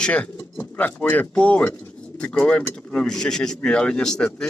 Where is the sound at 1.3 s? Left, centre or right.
Centre.